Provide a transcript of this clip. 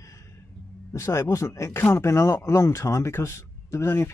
I say it can't have been a long time because there was only a